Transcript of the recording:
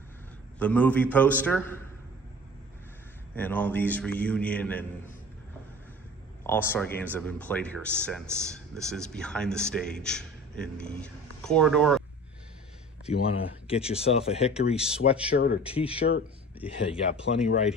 The movie poster and all these reunion and All-Star games have been played here since. This is behind the stage in the corridor. If you want to get yourself a Hickory sweatshirt or t-shirt, yeah, you got plenty right